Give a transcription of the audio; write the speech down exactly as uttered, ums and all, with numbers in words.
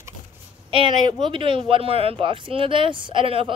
And I will be doing one more unboxing of this. I don't know if I'll